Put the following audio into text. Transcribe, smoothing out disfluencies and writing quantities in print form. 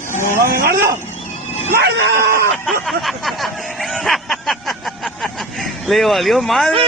¡No mames, Mardo! ¡Mardo! Le valió madre.